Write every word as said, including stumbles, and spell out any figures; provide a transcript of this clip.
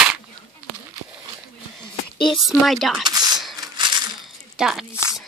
It's my dots. Dots.